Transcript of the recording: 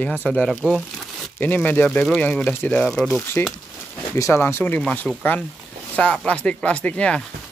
Lihat saudaraku, ini media baglog yang sudah tidak produksi, bisa langsung dimasukkan saat plastik-plastiknya.